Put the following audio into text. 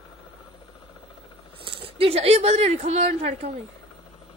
Dude, tell your brother to come over and try to kill me.